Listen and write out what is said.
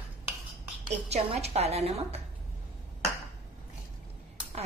1 चम्मच काला नमक।